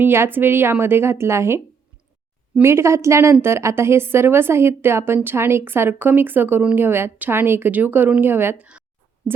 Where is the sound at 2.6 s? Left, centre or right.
Right.